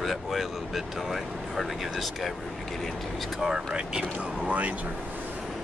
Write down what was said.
That way a little bit though. I hardly give this guy room to get into his car, right? Even though the lines are.